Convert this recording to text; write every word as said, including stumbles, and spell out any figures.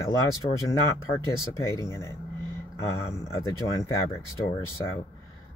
A lot of stores are not participating in it, um, of the Joann Fabric stores. So.